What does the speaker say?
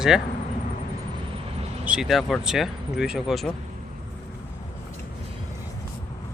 છે, સીતાફળ છે, જોઈ શકો છો.